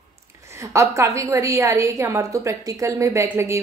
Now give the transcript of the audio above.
अब काफ़ी क्वेरी ये आ रही है कि हमारा तो प्रैक्टिकल में बैक लगी।